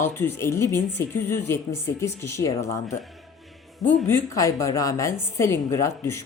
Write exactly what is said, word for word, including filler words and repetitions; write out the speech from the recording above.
altı yüz elli bin sekiz yüz yetmiş sekiz kişi yaralandı. Bu büyük kayba rağmen Stalingrad düşmedi.